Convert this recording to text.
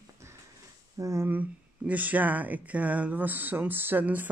Dus ja, dat was ontzettend.